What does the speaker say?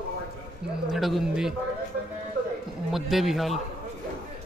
Nidagundi, Muddebihal.